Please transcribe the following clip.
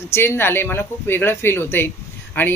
Change झाले, मला खूप वेगळं फील होतं आहे. आणि.